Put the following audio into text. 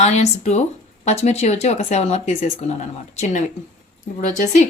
Onions 2, పచ్చిమిర్చి వచ్చి ఒక 7 వరకు తీసేసుకున్నాను అనమాట, చిన్నవి. ఇప్పుడు వచ్చేసి